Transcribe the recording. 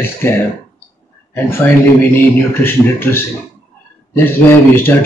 Healthcare. And finally, we need nutrition literacy. That's where we start.